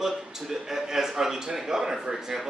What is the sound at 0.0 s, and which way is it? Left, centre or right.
A man's voice, centre.